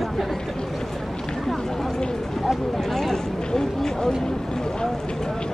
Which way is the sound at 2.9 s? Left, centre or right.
Centre.